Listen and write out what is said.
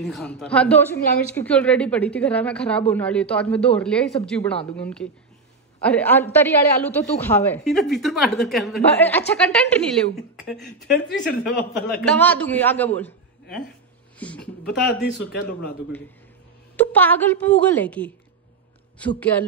हाँ, दो शिमला मिर्च क्योंकि ऑलरेडी पड़ी थी घर में, खराब होने वाली है, तो आज मैं दो और ले आई, सब्जी बना दूंगी उनकी। अरे तरी वाले आलू तो तू खावे। इधर भीतर बांट दो कैमरे। अच्छा कंटेंट नहीं ले। फिर तीसरे दवा पहला दवा दूंगी, आगे बोल। हैं? बता दी, सूखे आलू बना दूंगी। तू पागल पूगल है कि सूखे आलू?